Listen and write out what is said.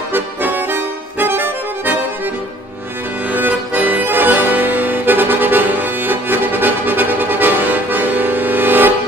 (no speech)